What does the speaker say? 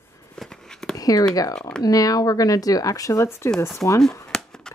Here we go. Now we're going to do, actually, let's do this one.